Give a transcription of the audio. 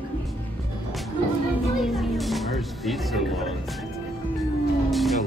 Why are his feet so long? He's got